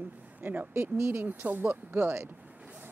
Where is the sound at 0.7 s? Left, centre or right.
Right.